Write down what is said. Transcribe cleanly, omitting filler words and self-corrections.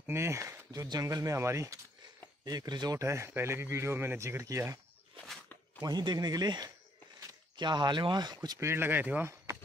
अपने जो जंगल में हमारी एक रिजॉर्ट है, पहले भी वीडियो में मैंने जिक्र किया है, वहीं देखने के लिए क्या हाल है वहाँ। कुछ पेड़ लगाए थे वहाँ।